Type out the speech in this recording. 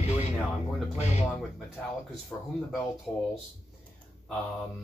Doing now, I'm going to play along with Metallica's For Whom the Bell Tolls.